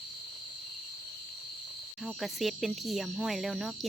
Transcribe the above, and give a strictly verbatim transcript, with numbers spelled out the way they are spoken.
เฮาก็เสร็จเป็นที่เรียบร้อยแล้วเนาะกิน.